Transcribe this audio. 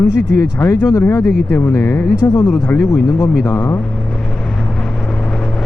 잠시 뒤에 좌회전을 해야 되기 때문에 1차선으로 달리고 있는 겁니다.